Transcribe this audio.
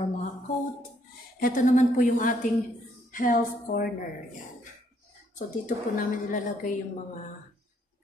Mga coat. Ito naman po yung ating health corner. Yan. So, dito po namin ilalagay yung mga